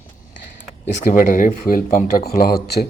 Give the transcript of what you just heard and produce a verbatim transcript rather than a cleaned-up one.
এক্সকেভেটারের fuel পাম্পটা খোলা হচ্ছে।